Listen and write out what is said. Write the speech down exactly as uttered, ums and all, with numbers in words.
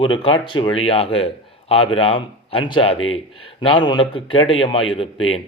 ஒரு காட்சி வழியாக, ஆபிராம், அஞ்சாதே, நான் உனக்கு கேடயமாயிருப்பேன்.